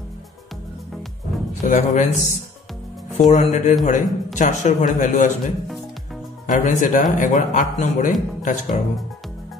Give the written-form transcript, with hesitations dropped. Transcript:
তো দেখো ফ্রেন্ডস, 400-এর ঘরে, 400-র ঘরে ভ্যালু আসবে। আর ফ্রেন্ডস, এটা একবার 8 নম্বরে টাচ করাবো।